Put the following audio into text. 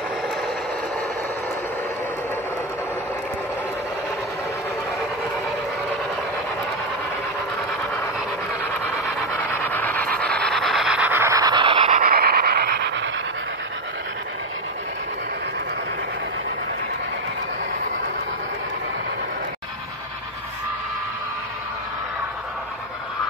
(no speech)